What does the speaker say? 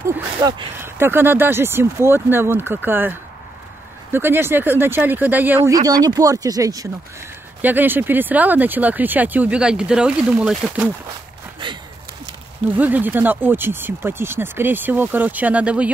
Так она даже симпотная, вон какая. Ну, конечно, я вначале, когда я увидела, не порти женщину. Я, конечно, пересрала, начала кричать и убегать к дороге, думала, это труп. Но выглядит она очень симпатично. Скорее всего, короче, она.